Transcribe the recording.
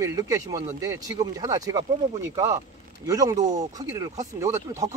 늦게 심었는데 지금 하나 제가 뽑아보니까 요 정도 크기를 컸습니다. 이보다 좀 더.